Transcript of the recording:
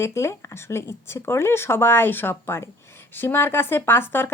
দেখলে আসলে ইচ্ছে করলে সবাই সব পারে। সীমার কাছে 5 তরকারি।